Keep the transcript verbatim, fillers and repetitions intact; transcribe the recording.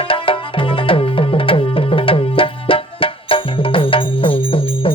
(no speech)